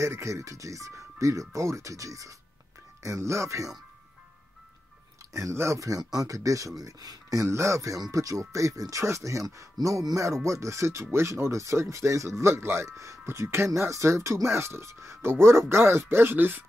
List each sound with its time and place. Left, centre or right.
0.0 s speech: right
5.3 s speech: right
9.8 s speech: right
10.1 s speech: right